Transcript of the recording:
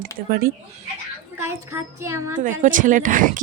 দিতে পারি। তো দেখো ছেলেটা।